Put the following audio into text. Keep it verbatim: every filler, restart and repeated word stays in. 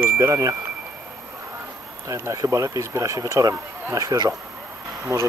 O zbieranie, to jednak chyba lepiej zbiera się wieczorem, na świeżo. Może.